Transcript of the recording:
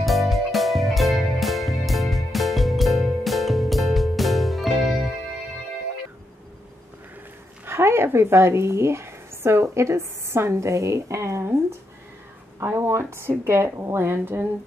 Hi everybody. So it is Sunday and I want to get Landon